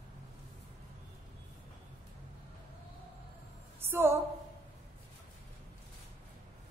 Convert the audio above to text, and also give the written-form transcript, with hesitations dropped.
So.